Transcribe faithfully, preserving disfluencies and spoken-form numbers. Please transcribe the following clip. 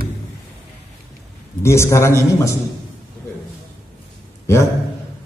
Dia sekarang ini masih ya.